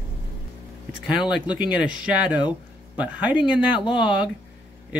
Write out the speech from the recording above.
It's kind of like looking at a shadow, but hiding in that log